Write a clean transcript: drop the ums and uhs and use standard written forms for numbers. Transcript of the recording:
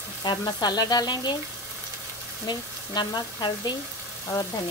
अब मसाला डालेंगे, मिर्च, नमक, हल्दी और धनिया।